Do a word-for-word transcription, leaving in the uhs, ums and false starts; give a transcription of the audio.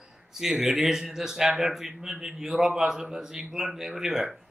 See, radiation is the standard treatment in Europe as well as England, everywhere.